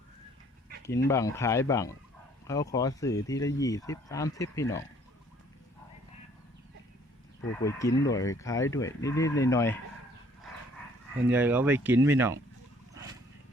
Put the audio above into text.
กินบ้างขายบ้าง เขาขอซื้อทีละ 20 30 พี่น้อง ปลูกไว้กินด้วยขายด้วย นิดๆ หน่อยๆ ส่วนใหญ่ก็เอาไว้กินพี่น้อง